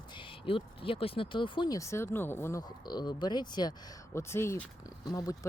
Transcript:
І от якось на телефоні все одно воно береться оцей, мабуть,